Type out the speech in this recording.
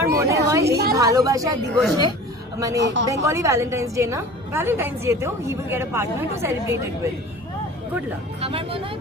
মনে হয় এই ভালোবাসার দিবসে, মানে Bengali Valentine's day না, Valentine's ডেতেও he will get a partner to celebrate it with. Good luck. আমার মনে হয়।